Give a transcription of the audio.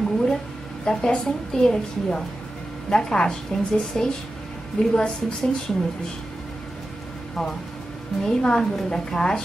Largura da peça inteira aqui, ó, da caixa, tem 16,5 centímetros. Ó, mesma largura da caixa.